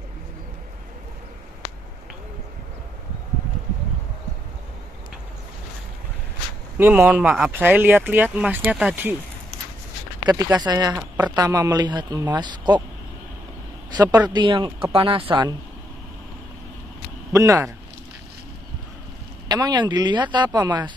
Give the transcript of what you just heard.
Ini mohon maaf, saya lihat-lihat emasnya tadi. Ketika saya pertama melihat emas, kok seperti yang kepanasan. Benar. Emang yang dilihat apa, Mas?